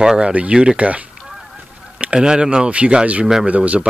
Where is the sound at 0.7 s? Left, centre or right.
Right.